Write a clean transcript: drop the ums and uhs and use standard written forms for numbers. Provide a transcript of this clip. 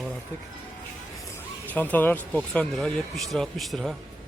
Var artık. Çantalar 90 lira, 70 lira, 60 lira.